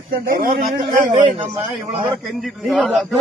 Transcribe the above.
நம்ம இவ்வளவு தூரம் கெஞ்சிட்டு இருக்கோம்.